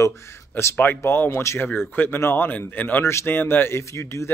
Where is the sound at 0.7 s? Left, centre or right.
Left.